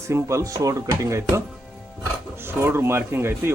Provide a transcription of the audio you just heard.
Simple shoulder cutting ಆಯಿತು, shoulder marking ಆಯಿತು.